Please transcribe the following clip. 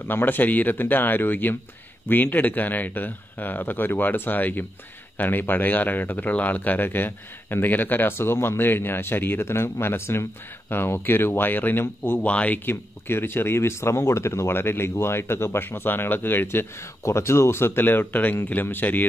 നമ്മുടെ ശരീരത്തിൻ്റെ ആരോഗ്യം വീണ്ടെടുക്കാനായിട്ട് അതൊക്കെ ഒരുപാട് സഹായിക്കും. കാരണം ഈ പഴയ കാലഘട്ടത്തിലുള്ള ആൾക്കാരൊക്കെ എന്തെങ്കിലുമൊക്കെ ഒരു അസുഖം വന്നു കഴിഞ്ഞാൽ ശരീരത്തിനും മനസ്സിനും ഒക്കെ ഒരു വയറിനും വായ്ക്കും ഒക്കെ ഒരു ചെറിയ വിശ്രമം കൊടുത്തിരുന്നു. വളരെ ലഘുവായിട്ടൊക്കെ ഭക്ഷണ സാധനങ്ങളൊക്കെ കഴിച്ച് കുറച്ച് ദിവസത്തിലോട്ടെങ്കിലും ശരീരം.